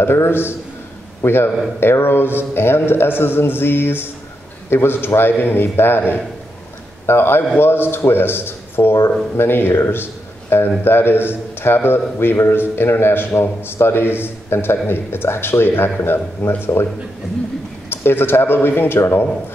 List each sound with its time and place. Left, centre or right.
0.0 s a man's voice: left
17.8 s a man's voice: left